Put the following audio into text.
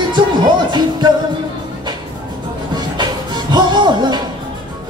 終可接近，可能。